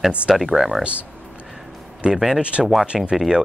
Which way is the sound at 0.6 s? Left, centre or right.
Centre.